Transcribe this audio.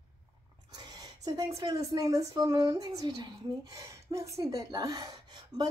So thanks for listening this full moon. Thanks for joining me. Merci d'être là. Bonne.